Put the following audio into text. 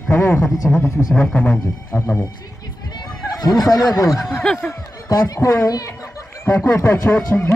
Кого вы хотите видеть у себя в команде? Одного. Чингис Олегович, какой почет.